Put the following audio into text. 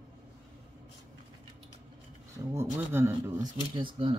So what we're gonna do is we're just gonna